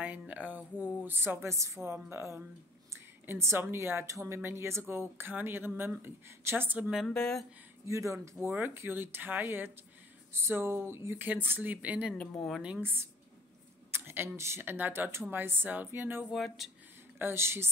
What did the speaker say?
Who suffers from insomnia told me many years ago, Connie, just remember you don't work, you're retired, so you can sleep in the mornings. And I thought to myself, you know what? She's